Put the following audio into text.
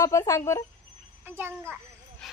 आपण सांग बरं. जंगल.